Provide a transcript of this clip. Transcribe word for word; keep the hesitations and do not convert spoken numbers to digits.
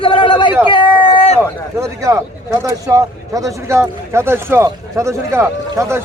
সাতাশ টাকা, সাতাশশো, সাতাশশো টাকা, সাতাশশো, সাতাশশো টাকা, সাতাশ।